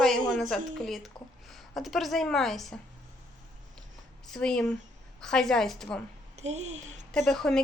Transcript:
Його назад в клітку. А тепер займайся своїм хазяйством. Тебе хом'яки.